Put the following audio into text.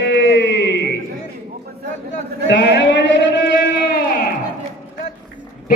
टाळ्या वाजवा, टाळ्या.